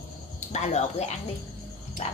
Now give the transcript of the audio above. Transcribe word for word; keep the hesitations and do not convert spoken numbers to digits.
Ba lột ra ăn đi. Ba.